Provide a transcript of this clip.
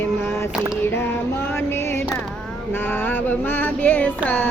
માસીડા મને નાવમાં બેસા.